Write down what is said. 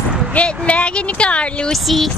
Getting back in the car, Lucy.